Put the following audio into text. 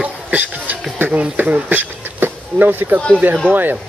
Não fica com vergonha.